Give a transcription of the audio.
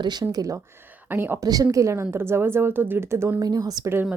Operation केलं आणि operation केल्यानंतर जवळजवळ तो 1.5 ते 2 महिने हॉस्पिटलमध्ये.